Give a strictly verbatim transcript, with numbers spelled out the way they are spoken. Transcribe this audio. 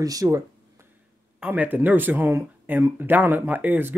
Short, I'm at the nursing home, and Donna, my ex